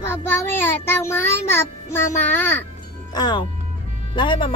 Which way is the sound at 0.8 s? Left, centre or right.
Centre.